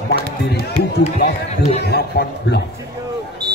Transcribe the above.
Mandiri 17-18.